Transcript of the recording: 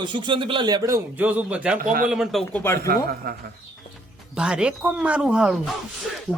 સુખ શાંતિ પેલા લેબડે ઊંઝો છું, મજામાં કોમ એટલે મને ટવકો પાડજો હો. ભારે કોમ મારું હાળું.